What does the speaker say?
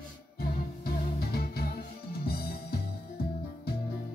(no speech)